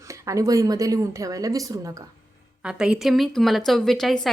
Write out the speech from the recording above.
आणि वहीमध्ये लिहून ठेवायला विसरू नका. आता इथे मी तुम्हाला 44.